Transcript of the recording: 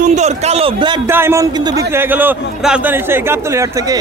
সুন্দর কালো black diamond কিন্তু বিক্রি হয়ে গেল রাজধানীর সেই গাবতলী হাট থেকে।